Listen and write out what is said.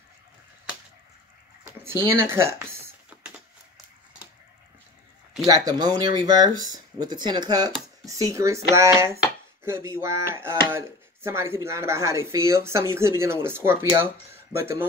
Ten of Cups. You got the moon in reverse with the Ten of Cups. Secrets, lies. Could be why somebody could be lying about how they feel. Some of you could be dealing with a Scorpio, but the moon.